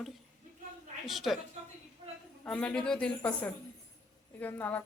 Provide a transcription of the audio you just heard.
ನೋಡಿ, ಇಷ್ಟೇ. ಆಮೇಲೆ ಇದು ದಿಲ್ ಪಸಂದ್, ಇದೊಂದು 4.